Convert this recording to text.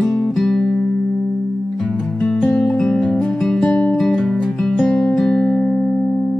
(no speech)